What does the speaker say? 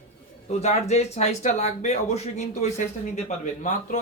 তো যার যে সাইজটা লাগবে অবশ্যই কিন্তু ওই সাইজটা নিতে পারবেন। মাত্র।